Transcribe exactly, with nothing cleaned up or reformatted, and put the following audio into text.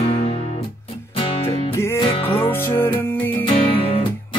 to get closer to me.